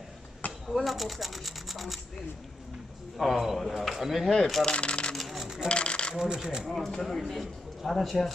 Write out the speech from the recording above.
Wala po siyang sounds din. Oo, wala. Ano yun eh, parang Solo siya eh. Oh, Parang siya.